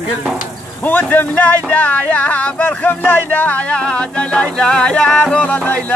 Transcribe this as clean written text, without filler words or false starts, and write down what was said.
وتم لەیلایە بەرخم لەیلایە دە لەیلایە ڕۆڵە.